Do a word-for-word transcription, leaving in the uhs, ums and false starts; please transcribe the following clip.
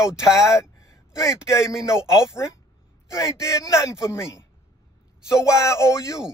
No tithe. You ain't gave me no offering. You ain't did nothing for me. So why I owe you?